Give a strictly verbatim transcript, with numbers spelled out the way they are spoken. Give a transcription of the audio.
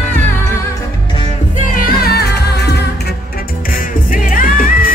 Será, será.